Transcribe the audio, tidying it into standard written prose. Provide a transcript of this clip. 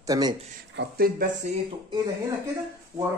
تمام. حطيت بس إيه تقيلة هنا كده وأروح.